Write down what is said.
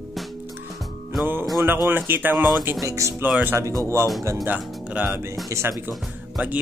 Nung una kong nakita ang mountain to explore, sabi ko, wow, ang ganda. Grabe. Kaya sabi ko, mag